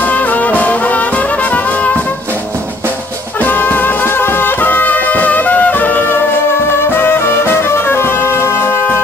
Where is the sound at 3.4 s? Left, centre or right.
Left.